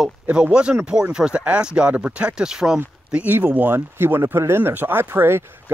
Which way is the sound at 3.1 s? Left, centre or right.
Right.